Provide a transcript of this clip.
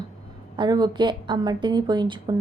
అరువుకే ఆ మట్టిని పోయించుకున్నాడు.